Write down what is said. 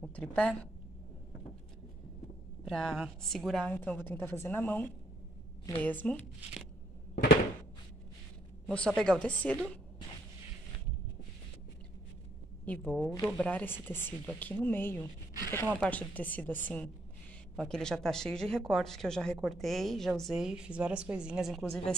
O tripé pra segurar, então eu vou tentar fazer na mão mesmo. Vou só pegar o tecido e vou dobrar esse tecido aqui no meio. Vou pegar uma parte do tecido assim. Então, aqui ele já tá cheio de recortes que eu já recortei, já usei, fiz várias coisinhas, inclusive.